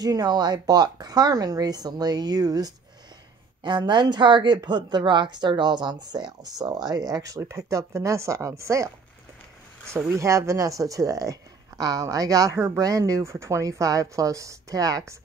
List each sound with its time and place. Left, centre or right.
0.0 s a woman's voice: right
3.6 s a woman's voice: right